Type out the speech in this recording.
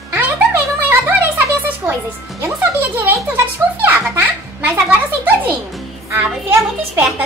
Ah, eu também, mamãe, eu adorei saber essas coisas. Eu não sabia direito, eu já desconfiava, tá? Mas agora eu sei tudinho. Ah, você é muito esperta.